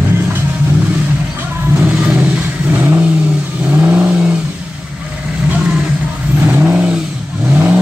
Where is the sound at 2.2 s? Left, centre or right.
Right.